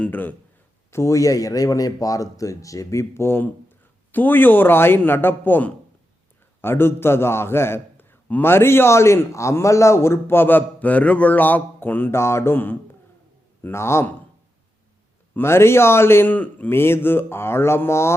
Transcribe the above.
என்று தூய இறைவனை பார்த்து ஜெபிப்போம், தூயோராய் நடப்போம். அடுத்ததாக மரியாளின் அமல உற்பவ பெருவிழா கொண்டாடும் நாம் மரியாளின் மீது ஆழமான